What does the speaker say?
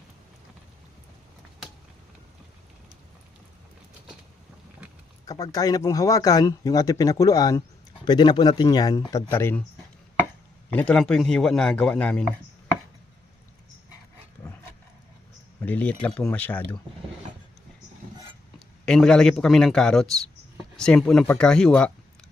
Kapag kaya na pong hawakan yung ating pinakuluan, pwede na po natin yan tadtarin. Ganito lang po yung hiwa na gawa namin. Maliliit lang pong masyado. And maglalagay po kami ng carrots. Same po ng pagkahiwa.